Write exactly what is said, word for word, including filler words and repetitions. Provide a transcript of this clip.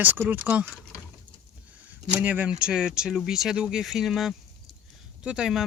Jest krótko, bo nie wiem, czy, czy lubicie długie filmy. Tutaj mamy.